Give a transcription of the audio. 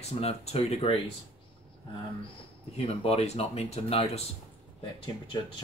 Maximum of 2 degrees. The human body is not meant to notice that temperature.